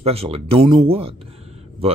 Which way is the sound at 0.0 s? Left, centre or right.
Centre.